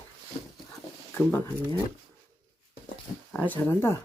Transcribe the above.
금방 하네. 아, 잘한다.